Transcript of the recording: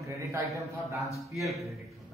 Credit item था, branch PL credit होता।